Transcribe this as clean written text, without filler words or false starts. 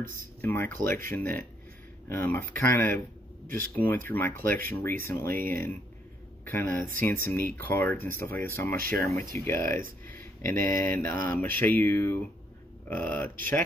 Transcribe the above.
In my collection that I've kind of just going through my collection recently and kind of seeing some neat cards and stuff like that. So I'm gonna share them with you guys, and then I'm gonna show you a check.